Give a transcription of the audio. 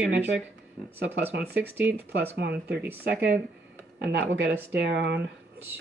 Geometric, so plus 1/16 plus 1/32, and that will get us down